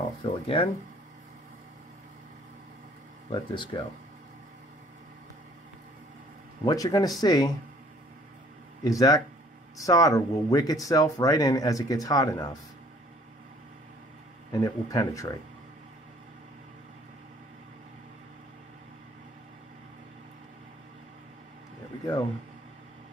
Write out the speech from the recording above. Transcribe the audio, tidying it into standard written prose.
I'll fill again. Let this go. What you're going to see is that solder will wick itself right in as it gets hot enough, and it will penetrate. There we go.